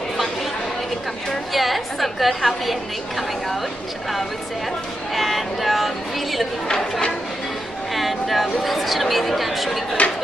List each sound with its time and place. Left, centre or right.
1.5 s a woman's voice: centre
5.1 s a woman's voice: centre
6.7 s speech: centre
7.9 s a sound: centre
8.6 s a woman's voice: centre
10.0 s speech: left